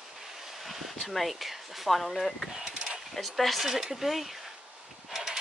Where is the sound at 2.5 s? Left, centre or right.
Centre.